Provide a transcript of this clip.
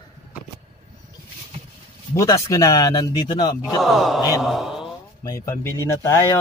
Butas ko na, nandito na, ang bigat. Ayan, oh. May pambili na tayo.